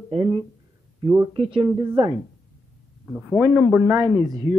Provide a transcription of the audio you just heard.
in your kitchen design. The point number 9 is here.